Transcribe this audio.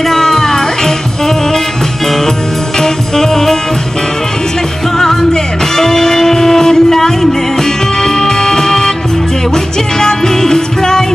Are. He's like thunder, lightning. The way you love me is frightening.